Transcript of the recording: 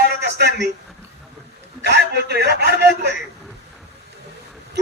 मारत असताना काय बोलतो, याला फार महत्व आहे.